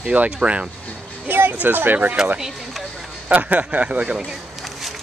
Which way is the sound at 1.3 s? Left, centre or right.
Right.